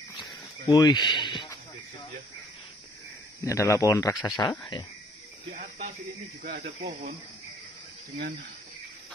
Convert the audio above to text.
Wih. Ini adalah pohon raksasa ya. Di atas ini juga ada pohon dengan.